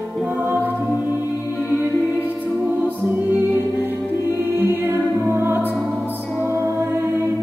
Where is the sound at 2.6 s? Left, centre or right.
Right.